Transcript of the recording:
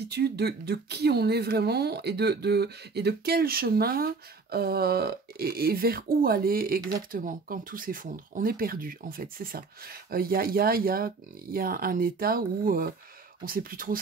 De qui on est vraiment et de quel chemin et vers où aller exactement quand tout s'effondre. On est perdu, en fait, c'est ça. Il y a un état où on ne sait plus trop.